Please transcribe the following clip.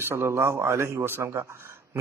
sallallahu alaihi wasallam က။